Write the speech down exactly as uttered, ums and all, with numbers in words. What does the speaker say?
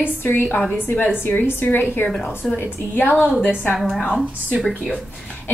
Three, obviously by the series three right here, but also it's yellow this time around. Super cute.